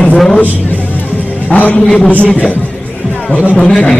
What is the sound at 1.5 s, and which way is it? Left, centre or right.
Speech, left.